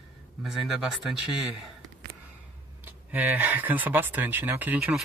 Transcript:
Mas ainda é bastante... Cansa bastante, né? O que a gente não